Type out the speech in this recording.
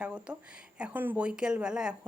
স্বাগত। এখন বৈকেলবেলা, এখন।